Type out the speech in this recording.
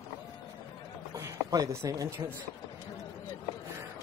Probably the same entrance.